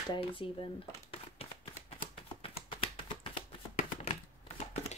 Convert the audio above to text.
Days even.